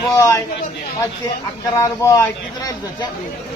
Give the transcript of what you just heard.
रुपये, 511 रुपये. किती राहील त्याच्या?